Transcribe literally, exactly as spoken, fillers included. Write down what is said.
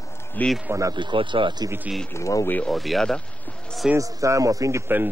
Live on agricultural activity in one way or the other. Since time of independence,